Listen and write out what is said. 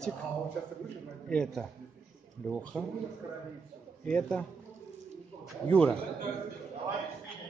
Это Леха. Это Юра.